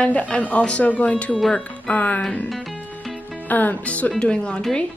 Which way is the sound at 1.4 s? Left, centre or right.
Centre.